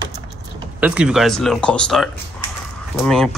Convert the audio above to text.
Let's give you guys a little cold start. Let me